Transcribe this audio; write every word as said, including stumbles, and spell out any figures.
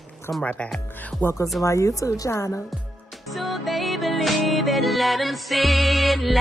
Come right back. Welcome to my YouTube channel. So they believe it, let them see it.